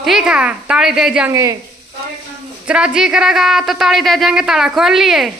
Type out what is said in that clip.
ठीक है, ताली दे जाएंगे। तेरा जी करेगा तो ताली दे जाएंगे, ताला खोल लिए।